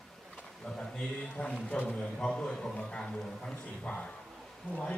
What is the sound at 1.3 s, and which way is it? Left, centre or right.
A man's voice, left.